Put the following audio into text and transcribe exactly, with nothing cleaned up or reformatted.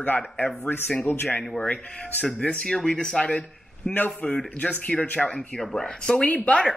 God every single January. So this year we decided no food, just keto chow and keto breads. But we need butter.